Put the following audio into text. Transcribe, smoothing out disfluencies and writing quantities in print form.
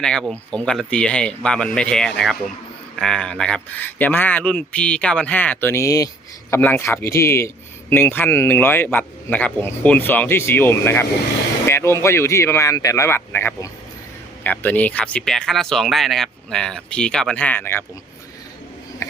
นะครับผมการันตีให้ว่ามันไม่แท้นะครับผม นะครับยามาฮ่ารุ่น P 9005ตัวนี้กำลังขับอยู่ที่ 1,100 วัตต์นะครับผมคูณ 2 ที่4โอห์มนะครับผม8โอห์มก็อยู่ที่ประมาณ 800 วัตต์นะครับผม ครับตัวนี้ขับ 18ข้างละ2ได้นะครับP 9005นะครับผม